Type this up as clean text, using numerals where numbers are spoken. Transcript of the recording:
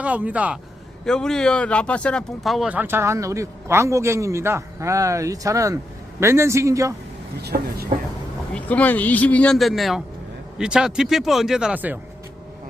옵니다. 우리 라파세나 풍파워 장착한 우리 왕고객입니다. 아, 이 차는 몇 년식인겨? 2000년식이에요. 그러면 22년 됐네요. 이 차 DPF 언제 달았어요?